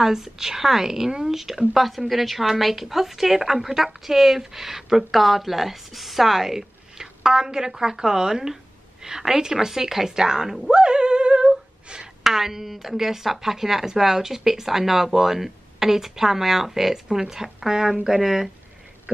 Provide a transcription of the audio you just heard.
Has changed, but I'm going to try and make it positive and productive regardless. So I'm going to crack on. I need to get my suitcase down. Woo! And I'm going to start packing that as well, just bits that I know I want. I need to plan my outfits. I am going to